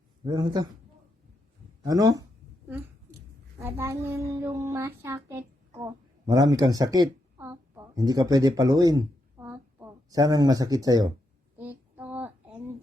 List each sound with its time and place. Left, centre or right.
0.3 s a man's voice: centre
1.8 s a man's voice: centre
3.6 s speech: centre
11.5 s a sound: centre